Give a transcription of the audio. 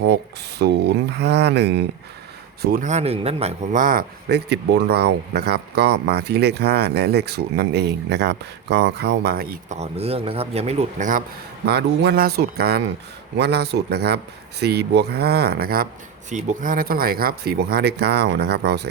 6051 051 นั่นหมายความว่าเลขติดบนเรานะครับ ก็มาที่เลข 5 และเลข 0 นั่นเองนะครับ ก็เข้ามาอีกต่อเนื่องนะครับ ยังไม่หลุดนะครับ มาดูงวดล่าสุดกันงวดล่าสุดนะครับ4บวก5นะครับ4บวก5ได้เท่าไหร่ครับ4บวก5ได้9นะครับ เราใส่